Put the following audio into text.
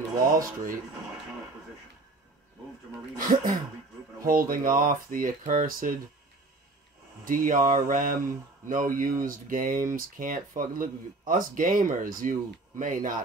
Wall Street, holding off the accursed DRM, no used games, can't fuck. Look, us gamers, you may not